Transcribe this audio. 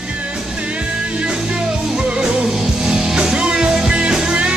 You go. So let me.